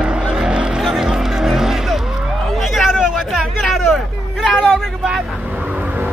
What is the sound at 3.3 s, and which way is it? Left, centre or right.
Hubbub, centre.